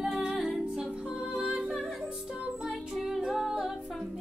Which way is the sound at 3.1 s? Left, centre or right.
Centre.